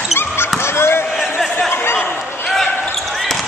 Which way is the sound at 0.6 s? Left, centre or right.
Left.